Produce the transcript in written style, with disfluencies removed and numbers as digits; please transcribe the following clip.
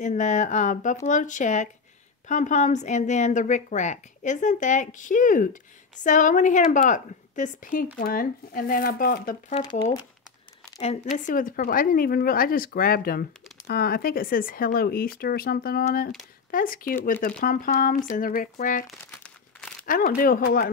In the buffalo check, pom-poms, and then the rickrack. Isn't that cute? So I went ahead and bought this pink one, and then I bought the purple. And let's see what the purple, I didn't even really, I just grabbed them. I think it says Hello Easter or something on it. That's cute with the pom-poms and the rickrack. I don't do a whole lot.